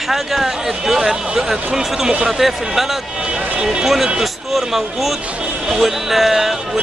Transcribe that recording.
حاجة تكون في ديمقراطية في البلد، ويكون الدستور موجود.